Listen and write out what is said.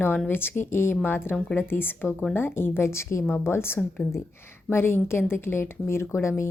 Non వెజ్కి ఏ మాత్రం కూడా తీసిపోకుండా ఈ వెజ్ కీమా బాల్స్ ఉంటుంది. మరి ఇంకెందుకు లేట్, మీరు కూడా మీ